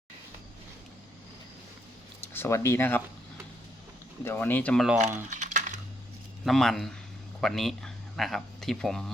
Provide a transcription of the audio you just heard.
สวัสดีนะครับ เดี๋ยววันนี้จะมาลอง น้ำมันขวดนี้นะครับ ที่ผม